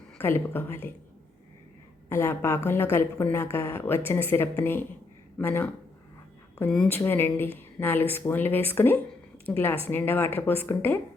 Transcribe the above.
కలుపుకోవాలి. అలా పాకంలో కలుపుకున్నాక వచ్చిన సిరప్ని మనం కొంచెమేనండి 4 స్పూన్లు వేసుకుని గ్లాస్ నిండా వాటర్ పోసుకుంటే.